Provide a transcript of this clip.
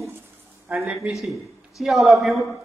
And let me see. See all of you.